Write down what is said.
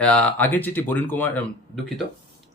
আগের যেটি বরুণ কুমার, দুঃখিত।